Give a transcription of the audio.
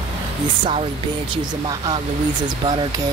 You sorry bitch using my Aunt Louise's butter cake.